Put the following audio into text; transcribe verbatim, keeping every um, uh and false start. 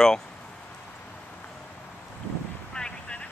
Go.